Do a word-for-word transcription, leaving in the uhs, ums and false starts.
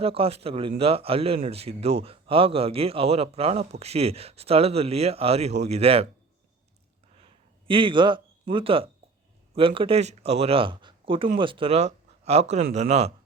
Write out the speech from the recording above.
ಮಾರಕಾಸ್ತ್ರಗಳಿಂದ ಹಲ್ಲೆ ನಡೆಸಿದ್ದು, ಹಾಗಾಗಿ ಅವರ ಪ್ರಾಣ ಪಕ್ಷಿ ಸ್ಥಳದಲ್ಲಿಯೇ ಹಾರಿ ಹೋಗಿದೆ. ಈಗ ಮೃತ ವೆಂಕಟೇಶ್ ಅವರ ಕುಟುಂಬಸ್ಥರ ಆಕ್ರಂದನ.